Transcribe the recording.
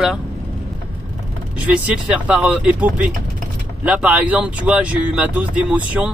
Là. Je vais essayer de faire par épopée. Là par exemple, tu vois, j'ai eu ma dose d'émotion.